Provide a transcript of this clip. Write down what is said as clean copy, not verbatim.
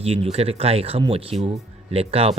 ยืนอยู่ใกล้ๆขมวดคิ้ว และก้าว